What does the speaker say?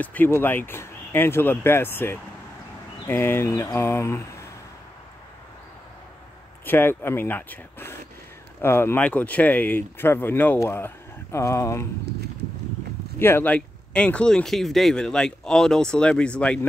People like Angela Bassett and Michael Che, Trevor Noah, yeah, like, including Keith David, like all those celebrities, like.